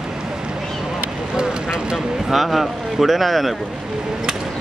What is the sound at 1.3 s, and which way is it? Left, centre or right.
Speech, right.